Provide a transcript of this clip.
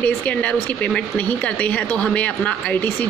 Days के अंदर उसकी पेमेंट नहीं करते हैं तो हमें अपना आईटीसी।